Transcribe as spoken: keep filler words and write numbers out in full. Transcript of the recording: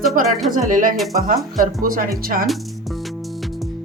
पराठा झालेला आहे पहा, खरपूस आणि छान.